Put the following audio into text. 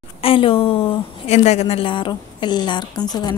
Hello, എന്താക്കുന്ന എല്ലാവർക്കും സുഖം.